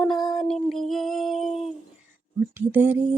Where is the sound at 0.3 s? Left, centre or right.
Centre.